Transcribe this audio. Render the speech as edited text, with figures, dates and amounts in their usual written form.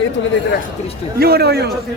তুলে দিতে 130 টাকা।